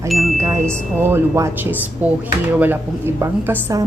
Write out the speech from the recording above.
Ayan guys, all watches po here. Wala pong ibang kasama.